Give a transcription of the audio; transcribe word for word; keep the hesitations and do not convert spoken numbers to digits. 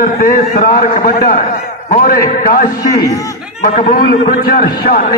ते सरार कबड्डर मोरे काशी मकबूल गुज्जर शानी।